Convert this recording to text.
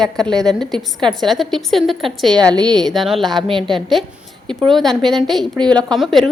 అక్కర్లేదండి, tips cut చేయాలి. అయితే టిప్స్ ఎందుకు కట్ చేయాలి, దానివల్ల లాభం ఏంటంటే ఇప్పుడు దాని మీద అంటే ఇప్పుడు ఇలా కొమ్మ పెరుగు.